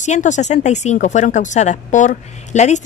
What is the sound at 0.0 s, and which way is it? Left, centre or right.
Speech, left.